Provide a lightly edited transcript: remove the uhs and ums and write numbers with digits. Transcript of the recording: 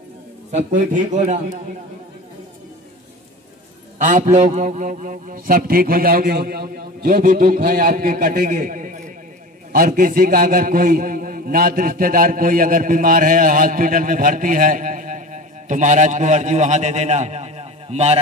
सब कोई ठीक हो ना? आप लोग सब ठीक हो जाओगे, जो भी दुख है आपके कटेंगे। और किसी का अगर कोई नात रिश्तेदार कोई अगर बीमार है, हॉस्पिटल में भर्ती है, तो महाराज को अर्जी वहां दे देना। महाराज।